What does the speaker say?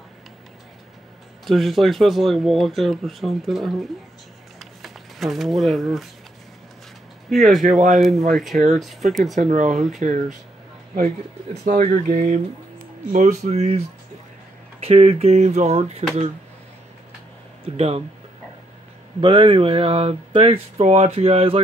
So she's like supposed to like walk up or something. I don't know, whatever. You guys get why I didn't like care. It's freaking Cinderella, who cares? Like, it's not a good game. Most of these kid games aren't because they're dumb. But anyway, thanks for watching, guys. Like.